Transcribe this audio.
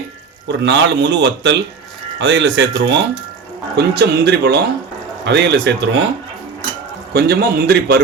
ஒரு 4 முழு வத்தல் அதை இதில் சேர்த்துருவோம். கொஞ்சம் முந்திரி பழம் அதையும் இதில் சேர்த்துருவோம். கொஞ்சமாக முந்திரி பருப்பு.